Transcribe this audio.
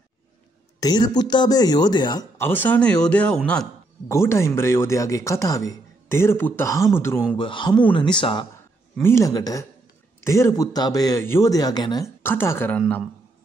තේරපුත්තාභය යෝධයා අවසාන යෝධයා වුණත් ගෝඨයිම්බර යෝධයාගේ කතාවේ තේරපුත්ත හාමුදුරුවන්ව හමු වුණ නිසා මීළඟට තේරපුත්තාභය යෝධයා ගැන කතා කරන්නම්.